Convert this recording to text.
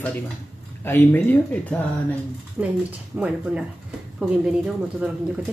Fátima. Ahí en medio está Naim. Naim. Bueno, pues nada, pues bienvenido como todos los niños que tenemos.